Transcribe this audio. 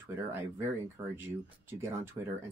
Twitter. I very encourage you to get on Twitter and